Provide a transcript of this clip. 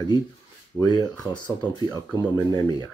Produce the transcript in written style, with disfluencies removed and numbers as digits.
الحديد، وخاصة في القمم النامية.